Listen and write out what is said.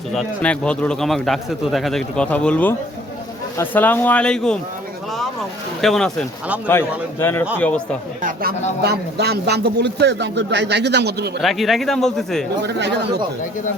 যাচ্ছে এক ভদ্রলোক আমাকে ডাকছে, তো দেখা যাক একটু কথা বলবো। আসসালামু আলাইকুম, কেমন আছেন ভাই? জানেন কি অবস্থা? দাম দাম দাম তো বলেছে, দাম তো রাইকে দাম করতে। রাখি রাখি দাম বলতেছে। রাইকে দাম করছে।